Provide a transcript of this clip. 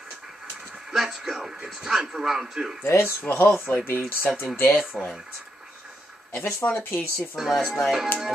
Let's go. It's time for round two. This will hopefully be something different. If it's from the PC from last night, I